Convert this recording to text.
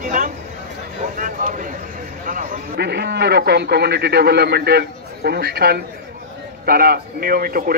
বিভিন্ন রকম কমিউনিটি ডেভেলপমেন্টের অনুষ্ঠান তারা নিয়মিত করে।